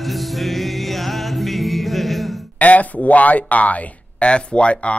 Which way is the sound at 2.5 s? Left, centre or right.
Left.